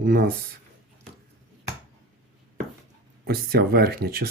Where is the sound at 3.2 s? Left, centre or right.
Right.